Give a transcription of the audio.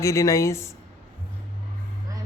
गेली नाहीस?